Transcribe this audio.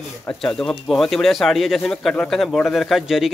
अच्छा देखो बहुत ही बढ़िया साड़ी है, जैसे में कटवर्क का बॉर्डर दे रखा है जरी।